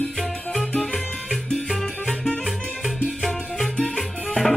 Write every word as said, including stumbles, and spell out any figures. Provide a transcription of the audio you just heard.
(no speech)